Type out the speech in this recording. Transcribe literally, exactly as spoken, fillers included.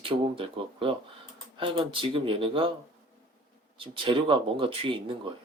지켜보면 될 것 같고요. 하여간 지금 얘네가 지금 재료가 뭔가 뒤에 있는 거예요.